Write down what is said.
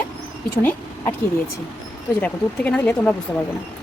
পিছনে আটকিয়ে দিয়েছি। তো যে দেখো, দূর থেকে না দিলে তোমরা বুঝতে পারবে না।